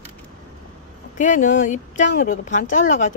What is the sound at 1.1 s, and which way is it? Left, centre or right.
Speech, left.